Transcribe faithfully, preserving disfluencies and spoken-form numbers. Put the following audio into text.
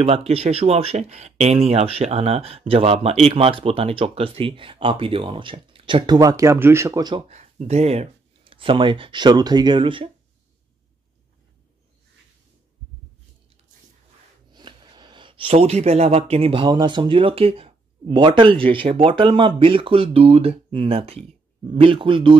વાક્ય છે શું આવશે? એની આવશે. આના જવાબમાં એક માર્ક્સ પોતાને ચોક્કસથી આપી દેવાનો છે. છઠ્ઠું વાક્ય આપ જોઈ શકો છો, ધેર. સમય શરૂ થઈ ગયેલું છે. સૌથી પહેલા વાક્યની ભાવના સમજી લો કે બોટલ જે છે, બોટલમાં બિલકુલ દૂધ નથી, બિલકુલ દૂધ.